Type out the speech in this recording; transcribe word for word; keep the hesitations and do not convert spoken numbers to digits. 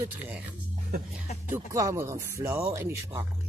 Utrecht. Toen kwam er een Flo en die sprak.